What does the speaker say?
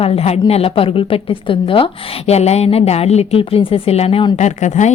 వాళ్ళ డాడీని ఎలా పరుగులు పెట్టిస్తుందో. ఎలా అయినా daddy little princess ఇలానే ఉంటారు కదా.